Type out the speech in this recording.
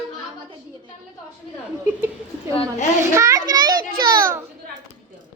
হাত কেন দিচ্ছ?